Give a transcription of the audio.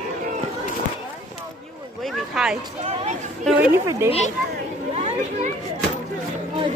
You was waving hi. We're waiting for David.